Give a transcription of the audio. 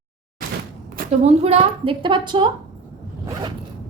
তো বন্ধুরা দেখতে পাচ্ছ?